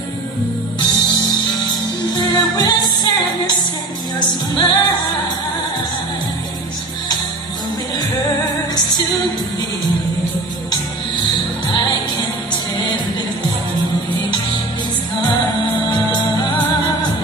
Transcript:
There is sadness in your smile, though it hurts to me. I can tell if the feeling is gone.